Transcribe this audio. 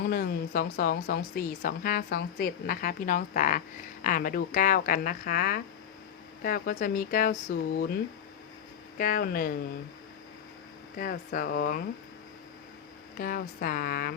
1 2 2 2 4 2 5 2 7 นะคะ พี่น้องจ๋ามาดู 9 กันนะคะ 9 ก็จะมี 90 91 92 93